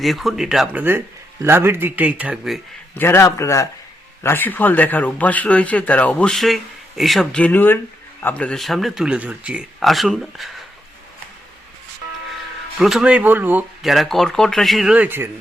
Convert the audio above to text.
দেখুন, এটা আপনাদের লাভের দিকটাই থাকবে। যারা আপনারা রাশিফল দেখার অভ্যাস রয়েছে তারা অবশ্যই এইসব জেনুইন আপনাদের সামনে তুলে ধরছি। আসুন, প্রথমেই বলবো যারা কর্কট রাশি রয়েছেন।